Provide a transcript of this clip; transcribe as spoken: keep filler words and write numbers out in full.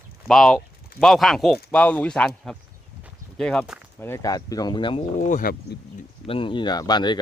เบาเบาข้างโคกเบาลูกอีสานครับ โอเคครับบรรยากาศพี่น้องเมืองน้ำโอ้ครับ มันนี่ล่ะบ้านไหน